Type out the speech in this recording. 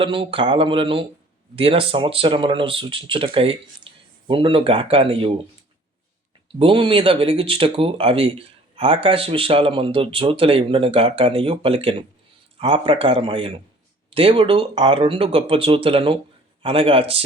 కాలములను దిన సంవత్సరములను సూచించుటకై ఉండును గాకనియు, భూమి మీద వెలిగించుటకు అవి ఆకాశ విశాలమందు జ్యోతులై ఉండును గాకనియు పలికెను. ఆ ప్రకారమాయెను. దేవుడు ఆ రెండు గొప్ప జ్యోతులను, అనగా.